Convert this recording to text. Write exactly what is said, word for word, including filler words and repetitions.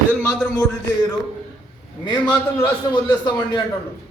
ప్రజలు మాత్రం ఓట్లు చేయరు, మేము మాత్రం రాష్ట్రం వదిలేస్తామండి అంటున్నారు.